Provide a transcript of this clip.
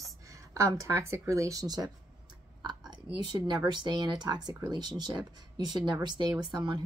Toxic relationship. You should never stay in a toxic relationship. You should never stay with someone